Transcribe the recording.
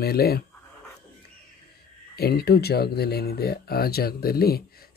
ಮೇಲೆ 8 ಜಾಗದಲ್ಲಿ ಏನಿದೆ ಆ ಜಾಗದಲ್ಲಿ.